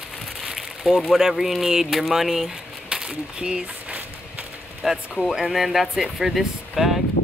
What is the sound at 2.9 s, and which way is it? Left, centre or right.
Speech, centre.